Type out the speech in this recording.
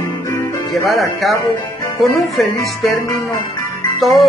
Llevar a cabo con un feliz término todo.